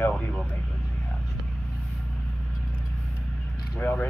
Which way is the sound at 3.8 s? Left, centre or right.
Left.